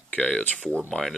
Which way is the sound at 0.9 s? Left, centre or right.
Centre.